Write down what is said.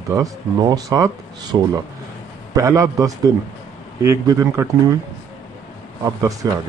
10, 9 7 16। पहला 10 दिन एक भी दिन कट नहीं हुई। अब 10 से आगे।